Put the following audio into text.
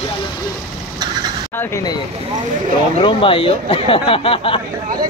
अभी नहीं है। रोम रोम भाई हो।